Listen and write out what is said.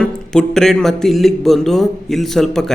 ಪುಟ್ trade ಮತ್ತು ಇಲ್ಲಿಗೆ ಬಂದು ಇಲ್ಲಿ ಸ್ವಲ್ಪ.